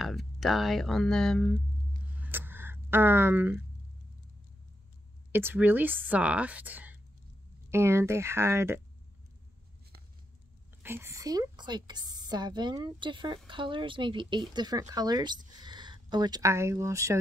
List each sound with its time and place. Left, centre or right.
0.0 s speech: centre
2.1 s a sound: centre
5.3 s speech: centre
10.8 s a woman's voice: centre